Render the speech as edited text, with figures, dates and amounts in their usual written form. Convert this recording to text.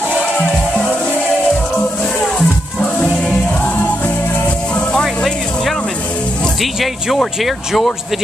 All right, ladies and gentlemen, DJ George here, George the